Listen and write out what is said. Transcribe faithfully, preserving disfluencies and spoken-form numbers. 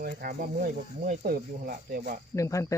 ถามว่าเมื่อยบ่เมื่อยเติบอยู่หั่นละแต่ว่า หนึ่งพันแป